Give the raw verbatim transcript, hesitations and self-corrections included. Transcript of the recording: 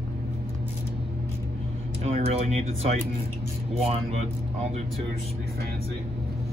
You only really need to tighten one, but I'll do two just to be fancy.